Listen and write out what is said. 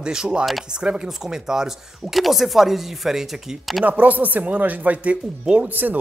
Deixa o like, escreve aqui nos comentários o que você faria de diferente aqui. E na próxima semana a gente vai ter o bolo de cenoura.